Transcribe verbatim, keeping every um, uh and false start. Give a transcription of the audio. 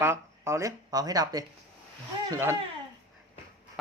ป่าเป่าเร็วเป่าให้ดับเลย ร้อน